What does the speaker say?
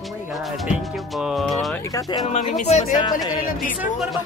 Oh my God, thank you po. Ikaw, te, anong mamimiss mo sa akin? Balik ka na lang dito.